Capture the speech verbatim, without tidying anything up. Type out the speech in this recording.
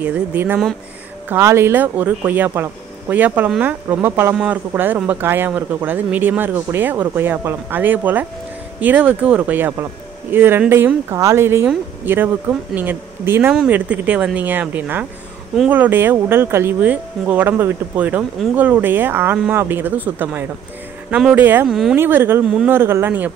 தினமும் காலையில் ஒரு கொய்யாப்பழம், கொய்யாப்பழம்னா ரொம்ப பழமாக இருக்கக்கூடாது, ரொம்ப காயாகவும் இருக்கக்கூடாது, மீடியமாக இருக்கக்கூடிய ஒரு கொய்யாப்பழம். அதே போல் இரவுக்கு ஒரு கொய்யாப்பழம். இது ரெண்டையும் காலையிலையும் இரவுக்கும் நீங்கள் தினமும் எடுத்துக்கிட்டே வந்தீங்க அப்படின்னா உங்களுடைய உடல் கழிவு உங்கள் உடம்பை விட்டு போயிடும், உங்களுடைய ஆன்மா அப்படிங்கிறது சுத்தமாயிடும். நம்மளுடைய முனிவர்கள் முன்னோர்கள்லாம் நீங்கள்